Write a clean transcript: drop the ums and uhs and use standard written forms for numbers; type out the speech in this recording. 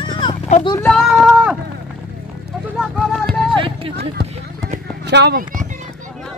Abdullah! Abdullah, शाबाश।